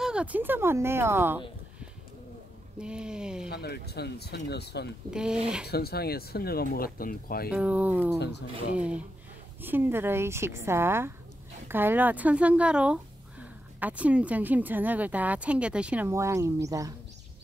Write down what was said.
가 진짜 많네요. 네. 하늘천 선녀선. 네. 천상의 선녀가 먹었던 과일. 천성과. 예. 신들의 식사. 과일로 천성가로 아침, 점심, 저녁을 다 챙겨 드시는 모양입니다.